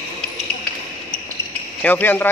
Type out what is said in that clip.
Yovian.